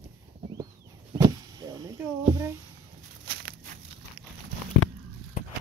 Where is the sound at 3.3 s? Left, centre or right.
Right.